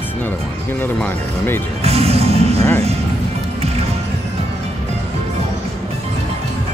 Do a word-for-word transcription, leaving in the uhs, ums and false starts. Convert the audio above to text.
Another one. Get another minor, a major. All right.